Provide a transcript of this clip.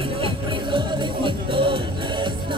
Як приходить, ніхто не.